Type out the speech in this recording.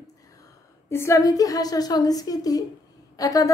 ইসলাম ইতিহাস ও সংস্কৃতি একাদশ।